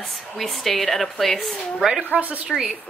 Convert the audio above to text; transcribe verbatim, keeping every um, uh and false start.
We stayed at a place right across the street.